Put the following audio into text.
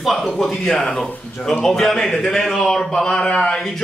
Fatto Quotidiano, ovviamente Telenorba, la Rai, i